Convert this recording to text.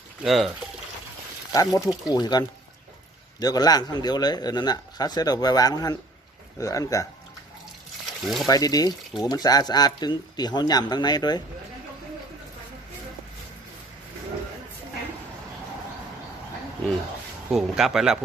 เออ ขัดหมดทุกกู้หื้อก่อน เดี๋ยวก็ล้างครั้งเดียวเลย เออ นั่นน่ะ ขัดเสร็จเอาไปวางไว้หั้น เออ อั้นกะ ถูเข้าไปดีๆ ถูมันสะอาดสะอาด ตึงตี้เฮาย่ำตังในตวย ผู้กำกับไปแล้ว